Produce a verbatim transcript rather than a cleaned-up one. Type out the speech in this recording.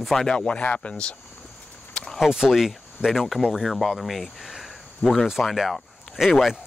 And find out what happens. Hopefully they don't come over here and bother me. We're gonna find out. Anyway,